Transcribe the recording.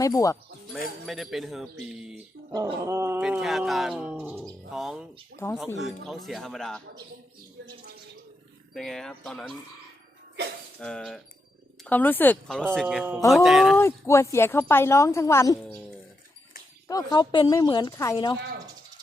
ไม่บวก ไม่ได้เป็นเฮอร์ปี เป็นแค่อาการ ท้อง ท้องเสีย อืดท้องเสียธรรมดา เป็นไงครับ ตอนนั้น ความรู้สึก ความรู้สึกไงผม โอ้ เข้าใจนะ ยกลัวเสียเขาไปร้องทั้งวัน เออ ก็เขาเป็นไม่เหมือนใครเนาะ